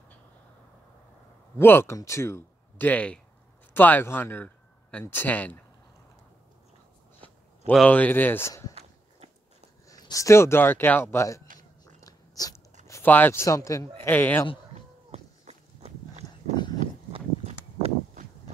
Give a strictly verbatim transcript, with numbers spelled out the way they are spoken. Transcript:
Welcome to day five hundred ten. Well, it is still dark out, but it's five something A M.